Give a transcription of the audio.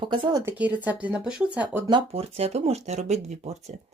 Показала такий рецепт і напишу, це одна порція, ви можете робити дві порції.